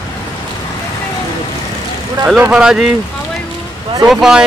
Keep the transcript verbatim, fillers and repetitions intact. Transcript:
Hello Farah ji, so fine.